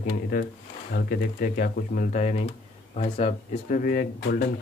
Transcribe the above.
लेकिन इधर ढाल के देखते हैं क्या कुछ मिलता है नहीं। भाई साहब इस पर भी एक गोल्डन।